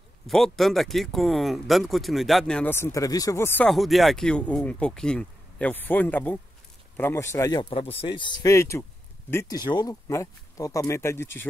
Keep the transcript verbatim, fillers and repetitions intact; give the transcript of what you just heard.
Voltando aqui, com, dando continuidade, né, à nossa entrevista, eu vou só rodear aqui o, o, um pouquinho, é o forno, tá bom? Para mostrar aí, ó, para vocês, feito de tijolo, né? Totalmente aí de tijolo.